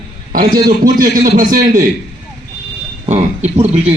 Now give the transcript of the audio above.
అరచేతులు పూర్తిగా కింద ప్రెస్ చేయండి. ఇప్పుడు బ్రీతింగ్.